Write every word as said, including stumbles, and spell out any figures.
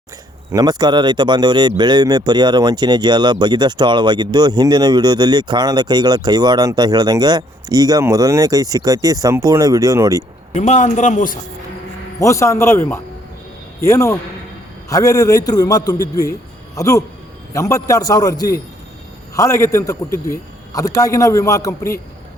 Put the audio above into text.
ನಮಸ್ಕಾರ ರೈತ ಬಾಂಧವರೇ, ಬೆಳೆ ವಿಮೆ ಪರಿಹಾರ ವಂಚನೆ ಜಾಲ ಬಗೆದಷ್ಟು ಆಳವಾಗಿದ್ದು, ಹಿಂದಿನ ವಿಡಿಯೋದಲ್ಲಿ ಕಾಣದ ಕೈಗಳ ಕೈವಾಡ ಅಂತ ಹೇಳ್ದಂಗೆ ಈಗ ಮೊದಲನೇ ಕೈ ಸಿಕ್ಕೈತಿ. ಸಂಪೂರ್ಣ ವಿಡಿಯೋ ನೋಡಿ. ವಿಮಾ ಅಂದ್ರೆ ಮೋಸ, ಮೋಸ ಅಂದ್ರೆ ವಿಮಾ. ಏನು ಹಾವೇರಿ ರೈತರು ವಿಮಾ ತುಂಬಿದ್ವಿ, ಅದು ಎಂಬತ್ತೆರಡು ಸಾವಿರ ಅರ್ಜಿ ಹಾಳಾಗೈತೆ ಅಂತ ಕೊಟ್ಟಿದ್ವಿ. ಅದಕ್ಕಾಗಿ ನಾವು ವಿಮಾ ಕಂಪ್ನಿ.